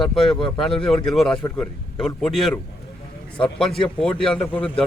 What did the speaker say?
Panel మీద ఎవరు గెలవరు, రాసి పెట్టుకోరు, ఎవరు పోటీ చేయరు. సర్పంచ్గా పోటీ అంటే.